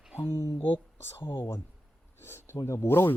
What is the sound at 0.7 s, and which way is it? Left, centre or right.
Speech, left.